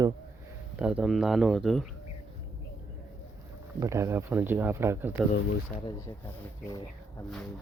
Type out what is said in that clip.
ત્યારે તો આમ નાનું હતું. બટાકા પણ જો આપણા કરતાં તો બહુ સારા જ છે, કારણ કે આમની.